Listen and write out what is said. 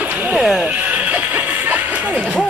Yeah.